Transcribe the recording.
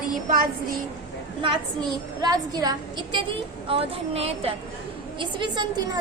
बाजरी, नाचणी, राजगिरा इत्यादी धान्य येतात. इसवी सन 3000.